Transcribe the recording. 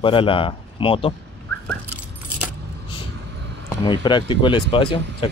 Para la moto. Muy práctico el espacio.